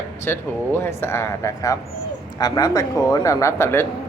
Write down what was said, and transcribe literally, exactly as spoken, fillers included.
เช็ดหูให้สะอาดนะครับ อาบน้ำตัดขนอาบน้ำตัดเล็บ